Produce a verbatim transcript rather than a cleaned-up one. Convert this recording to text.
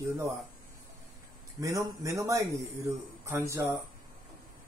いうのは、目の、目の前にいる患者。